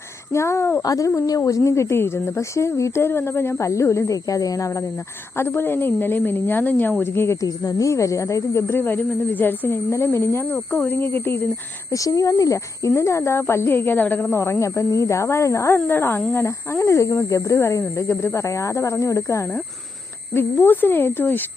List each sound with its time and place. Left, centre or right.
0.3 s speech: left
0.8 s speech: left
5.4 s speech: left
7.0 s speech: left
7.4 s speech: left
11.9 s speech: left
14.3 s speech: left
15.9 s speech: left
20.3 s speech: left